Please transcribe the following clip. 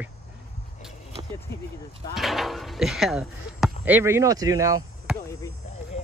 Yeah. Avery, you know what to do now. Let's go, Avery.